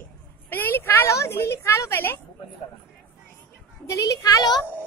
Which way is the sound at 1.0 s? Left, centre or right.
Left.